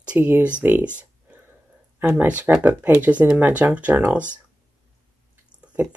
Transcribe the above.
to use these on my scrapbook pages and in my junk journals. Look at